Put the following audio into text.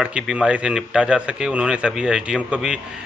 की बीमारी से निपटा जा सके। उन्होंने सभी एसडीएम को भी